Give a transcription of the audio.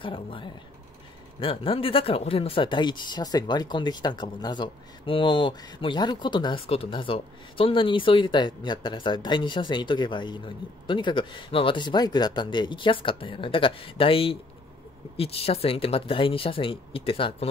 から、お前。なんでだから俺のさ、第一車線に割り込んできたんかも謎。もうやることなすこと謎。そんなに急いでたんやったらさ、第二車線行っとけばいいのに。とにかく、まあ私バイクだったんで行きやすかったんやな。だから、第一車線行って、また第二車線行ってさ、この